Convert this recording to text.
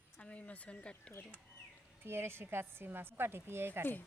আমি মাছ কাটতে পারি। পিয়ারে শিখাচ্ছি মাছ কাটি, পিয়াই কাটে।